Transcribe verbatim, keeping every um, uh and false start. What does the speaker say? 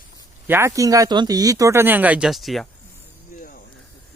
ಯಾಕೆ ಹಿಂಗಾಯ್ತು ಅಂತ ಈ ತೋಟನೇ ಹಂಗಾಯ್ತು ಜಾಸ್ತಿಯಾ?